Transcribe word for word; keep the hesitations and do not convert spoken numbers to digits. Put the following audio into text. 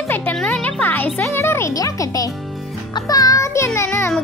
പെട്ടെന്ന് തന്നെ പായസം ഇങ്ങോട്ട് റെഡിയാക്കട്ടെ. അപ്പൊ ആദ്യം തന്നെ നമുക്ക്